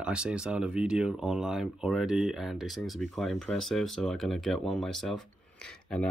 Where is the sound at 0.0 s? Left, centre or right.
Centre.